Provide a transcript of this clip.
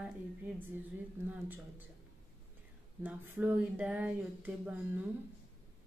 Epi 18 nan Georgia. Nan Florida, yo te ban nou.